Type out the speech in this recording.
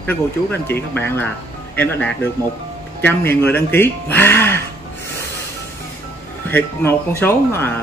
Các cô chú, các anh chị, các bạn là em đã đạt được 100.000 người đăng ký. Wow, thiệt một con số mà.